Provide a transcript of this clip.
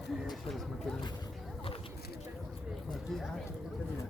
Ще раз материнську. Які?